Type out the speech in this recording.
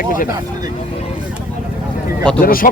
কত? সব।